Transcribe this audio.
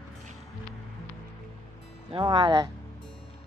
No ale.